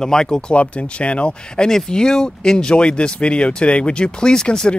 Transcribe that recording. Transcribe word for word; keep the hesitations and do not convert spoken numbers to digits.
The Michael Clopton channel. And if you enjoyed this video today, would you please consider